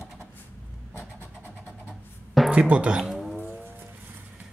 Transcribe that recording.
Τίποτα.